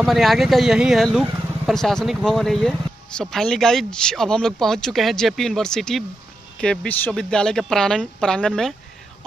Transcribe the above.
हमारे आगे का यही है लुक, प्रशासनिक भवन है ये। So finally guys अब हम लोग पहुंच चुके हैं जेपी यूनिवर्सिटी के विश्वविद्यालय के प्रांगण में।